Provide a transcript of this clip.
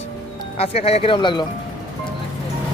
আজকে খাইয়া কিরকম লাগলো?